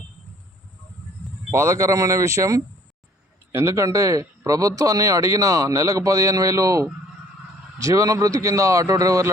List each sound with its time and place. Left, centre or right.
1.5 s a man's voice: right